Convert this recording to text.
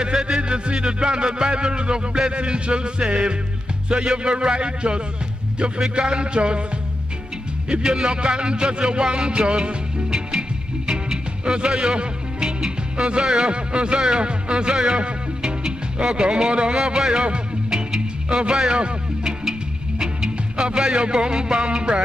Said is the seed that planted by the roots of blessing shall save. So you're righteous, you're conscious. If you're not conscious, you're anxious. And so you, and so you, and so you, and so you. Oh, come on down a fire, a fire, a fire, bum, bum, bright.